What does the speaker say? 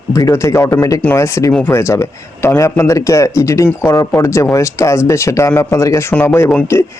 Video থেকে automatic noise remove হয়ে যাবে। তো আমি আপনাদেরকে এডিটিং করার পর যে ভয়েসটা আসবে সেটা আমি আপনাদেরকে শোনাবো এবং কি।